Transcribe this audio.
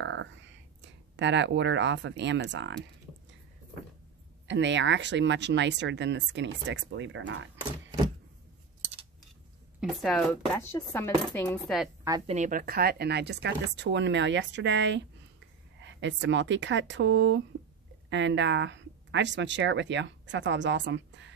That I ordered off of Amazon. And they are actually much nicer than the SkinnyStix, believe it or not. And so that's just some of the things that I've been able to cut. And I just got this tool in the mail yesterday. It's the multi-cut tool. And I just want to share it with you because I thought it was awesome.